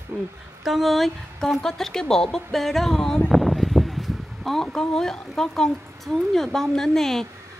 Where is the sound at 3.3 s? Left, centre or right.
Centre.